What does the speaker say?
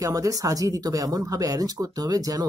আমাদের সাজিয়ে দিতে হবে, এমনভাবে অ্যারেঞ্জ করতে হবে যেন।